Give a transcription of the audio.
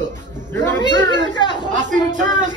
Here go the tears. I see the tears.